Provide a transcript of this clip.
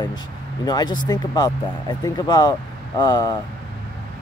You know, I just think about that. I think about